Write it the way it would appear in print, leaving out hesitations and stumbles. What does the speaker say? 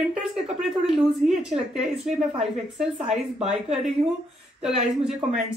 Winters के कपड़े थोड़े लूज ही अच्छे लगते हैं, इसलिए मैं 5XL size bye कर रही हूँ। तो गाइज मुझे कमेंट्स